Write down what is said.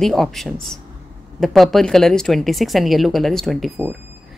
The options. The purple color is 26 and yellow color is 24.